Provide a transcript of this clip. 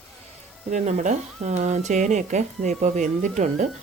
ഇത് നമ്മുടെ ചേനയൊക്കെ ഇപ്പോൾ വെന്തിട്ടുണ്ട്.